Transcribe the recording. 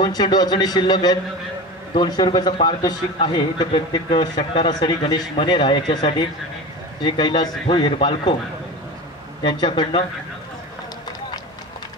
दोन चेंडू अजूनही शिल्लक आहेत. 200 रुपयाचं पारितोषिक आहे इथे प्रत्येक षटकारासाठी गणेश मनेरा याच्यासाठी श्री कैलास भोईर बालको यांच्याकडनं.